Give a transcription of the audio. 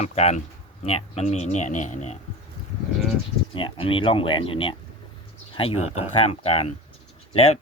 กันเนี่ยมันมีเนี่ย มันมีร่องแหวนอยู่เนี่ย ให้อยู่ตรงข้ามกัน แล้ว